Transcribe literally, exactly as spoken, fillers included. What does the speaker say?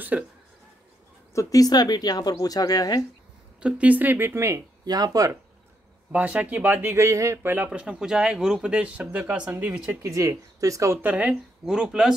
दूसरा तो तीसरा बीट यहाँ पर पूछा गया है। तो तीसरे बीट में यहाँ पर भाषा की बात दी गई है। पहला प्रश्न पूछा है, गुरुपदेश शब्द का संधि विच्छेद कीजिए। तो इसका उत्तर है गुरु प्लस।